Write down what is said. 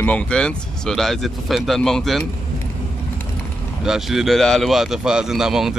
Mountains. So that is it for Fenton Mountain. Actually, there are all the waterfalls in the mountain.